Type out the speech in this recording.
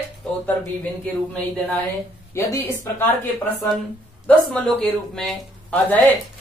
तो उत्तर भी भिन्न के रूप में ही देना है। यदि इस प्रकार के प्रश्न दशमलव के रूप में आ जाए।